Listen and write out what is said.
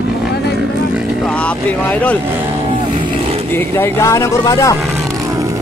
Grabe mga idol. Gihigda-higdaan ang kurbada.